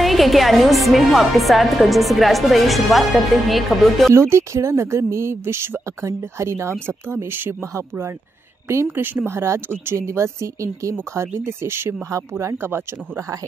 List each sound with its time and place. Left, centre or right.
0.0 s a woman's voice: centre
4.1 s speech: right
8.9 s speech: right